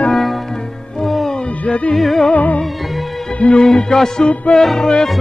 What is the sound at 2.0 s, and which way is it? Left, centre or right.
Music, centre.